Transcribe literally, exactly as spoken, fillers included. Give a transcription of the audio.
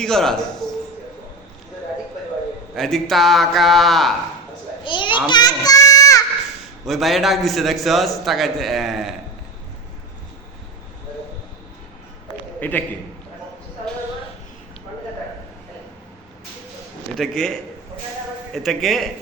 কি করাস? এদিক তাকা। ওই বাইরে ডাক দিছে, দেখছস? তাকাইতে। হ্যাঁ। এটা কি? এটা কে? এটা কে?